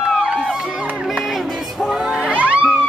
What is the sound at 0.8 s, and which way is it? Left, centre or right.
Music, right.